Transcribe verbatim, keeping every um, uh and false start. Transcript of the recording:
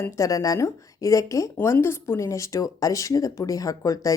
ನಂತರ ನಾನು ಇದಕ್ಕೆ ಒಂದು ಸ್ಪೂನಿನಷ್ಟು ಅರಿಶಿಣದ ಪುಡಿ ಹಾಕ್ಕೊಳ್ತಾ.